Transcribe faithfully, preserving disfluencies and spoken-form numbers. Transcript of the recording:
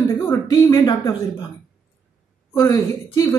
ஒரு டீமே டாக்டர்ஸ் இருப்பாங்க. ஒரு சீஃப்.